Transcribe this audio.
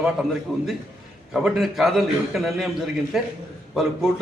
అలవాటు అందరికీ ఉంది. కాబట్టి నేను కాదని ఎవరికైనా అన్యాయం జరిగింటే వాళ్ళు కోర్టు.